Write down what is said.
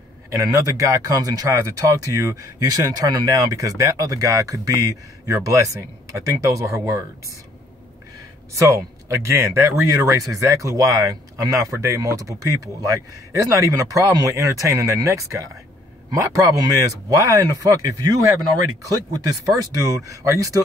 and another guy comes and tries to talk to you, you shouldn't turn him down because that other guy could be your blessing. I think those were her words. So again, that reiterates exactly why I'm not for dating multiple people. Like, it's not even a problem with entertaining the next guy. My problem is, why in the fuck, if you haven't already clicked with this first dude, are you still